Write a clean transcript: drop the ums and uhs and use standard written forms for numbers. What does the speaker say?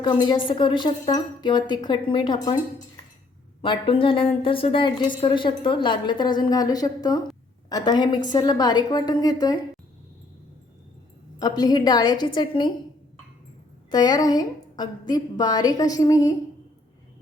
कमी जास्त करू शकता किंवा तिखट मीठ आपण वाटून झाल्यानंतर सुद्धा ॲडजस्ट करू शकतो, लागलं तर अजून घालू शकतो. आता हे मिक्सरला बारीक वाटून घेतोय. आपली ही डाळ्याची चटणी तयार आहे. अगदी बारीक अशी मी ही.